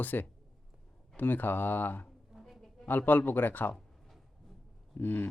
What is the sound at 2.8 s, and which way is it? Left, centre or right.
Speech, left.